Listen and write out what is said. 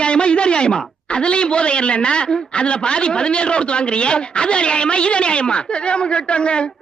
நியாயமா இது அநியாயமா? அதுலயும் போதை ஏறலன்னா அதுல பாதி 17 ரூபா கொடுத்து வாங்குறீங்க, அது அநியாயமா இது அநியாயமா? தெரியாம கேட்டாங்க.